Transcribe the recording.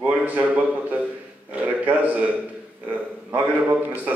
Говорим за работната ръка, за нови работни места.